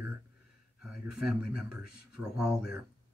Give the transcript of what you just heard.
Your family members for a while there.